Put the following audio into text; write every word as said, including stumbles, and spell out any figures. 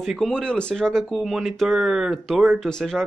Fica o Murilo, você joga com o monitor torto, você joga.